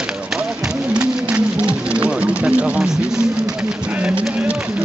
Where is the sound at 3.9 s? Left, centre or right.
Centre.